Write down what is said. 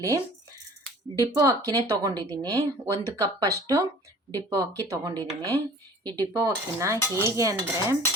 ಇಲ್ಲಿ ಡಿಪೋ ಅಕ್ಕಿನೇ ತೊಗೊಂಡಿದ್ದೀನಿ. 1 ಕಪ್ಪಷ್ಟು ಡಿಪೋ ಅಕ್ಕಿ ತೊಗೊಂಡಿದ್ದೀನಿ. ಈ ಡಿಪೋ ಅಕ್ಕಿನ ಹೇಗೆ ಅಂದರೆ